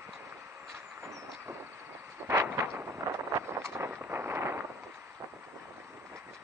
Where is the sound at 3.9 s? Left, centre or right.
Right.